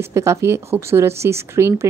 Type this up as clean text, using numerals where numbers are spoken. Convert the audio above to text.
इस पे काफ़ी खूबसूरत सी स्क्रीन प्रिंट।